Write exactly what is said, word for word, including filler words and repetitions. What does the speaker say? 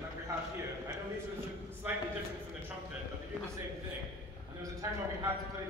Like we have here. I know these ones are slightly different from the trumpet, but they do the same thing. And there was a time when we had to play.